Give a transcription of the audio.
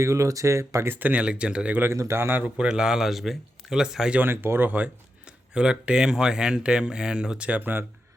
এগুলো হচ্ছে পাকিস্তানি আলেকজান্ডার। এগুলো কিন্তু ডানার উপরে লাল আসবে। এগুলো সাইজে অনেক বড় হয়। এগুলো টেম হয়, হ্যান্ড টেম অ্যান্ড হচ্ছে আপনার।